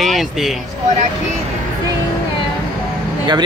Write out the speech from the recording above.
Gente. Morar aqui? Sim, é. Gabriel.